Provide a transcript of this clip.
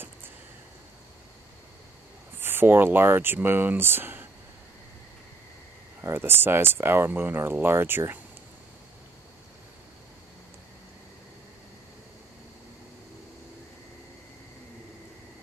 Four large moons are the size of our moon or larger.